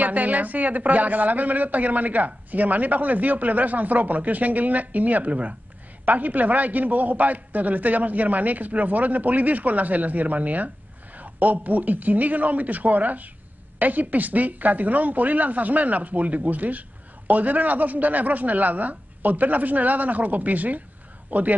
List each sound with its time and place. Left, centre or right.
0.0 s a man's voice: right